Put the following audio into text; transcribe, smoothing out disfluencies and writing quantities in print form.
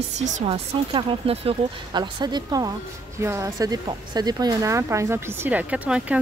Ici sont à 149 €. Alors ça dépend, hein. Ça dépend. Ça dépend. Il y en a un par exemple ici, il est à 95